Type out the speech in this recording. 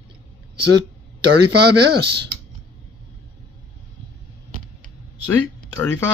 It's a 35S. See, 35.